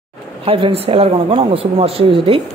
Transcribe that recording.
Hi friends, எல்லாருக்கும் வணக்கம். நான் உங்கள் சுகுமார் ஸ்ரீ சிட்டி.